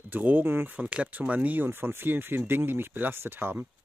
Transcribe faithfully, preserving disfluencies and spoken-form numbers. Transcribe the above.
Drogen, von Kleptomanie und von vielen, vielen Dingen, die mich belastet haben.